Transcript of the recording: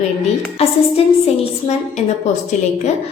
വേണ്ടി assistant salesman എന്ന പോസ്റ്റിലേക്ക്.